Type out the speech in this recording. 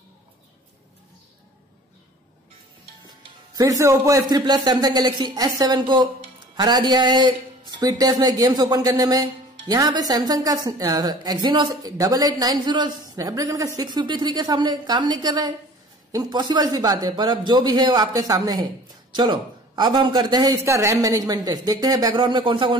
फिर से Oppo F3 Plus Samsung Galaxy S7 को हरा दिया है स्पीड टेस्ट में, गेम्स ओपन करने में। यहाँ पे सैमसंग का Exynos 8890 Snapdragon का 653 के सामने काम नहीं कर रहा है, इम्पॉसिबल सी बात है। पर अब जो भी है वो आपके सामने है। चलो अब हम करते हैं इसका RAM management test, देखते हैं बैकग्राउंड में कौन सा कौन।